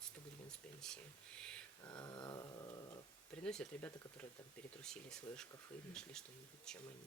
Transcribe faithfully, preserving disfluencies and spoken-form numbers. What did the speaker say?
сто гривен с пенсии. А, Приносят ребята, которые там перетрусили свои шкафы, нашли что-нибудь, чем они.